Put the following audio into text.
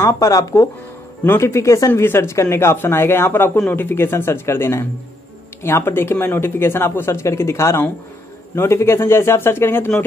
पर आपको नोटिफिकेशन भी सर्च करने का ऑप्शन आएगा। यहाँ पर आपको नोटिफिकेशन सर्च कर देना है। यहाँ पर देखिए मैं नोटिफिकेशन आपको सर्च करके दिखा रहा हूँ। नोटिफिकेशन जैसे आप सर्च करेंगे तो।